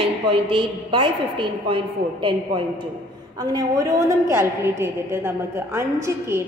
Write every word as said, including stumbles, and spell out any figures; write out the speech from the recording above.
Nine point eight by fifteen point four ten point two. അങ്ങനെ ഓരോന്നും calculate ചെയ്തിട്ട് നമുക്ക് അഞ്ച് കെ.